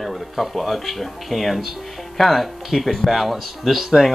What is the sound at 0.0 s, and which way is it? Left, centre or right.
Speech, centre.